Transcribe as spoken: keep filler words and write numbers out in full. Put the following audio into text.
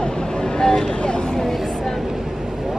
Uh, yeah, so it's um.